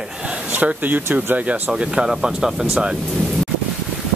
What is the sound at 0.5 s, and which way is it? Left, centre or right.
Speech, right.